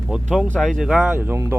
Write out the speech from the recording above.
보통 사이즈가 요 정도.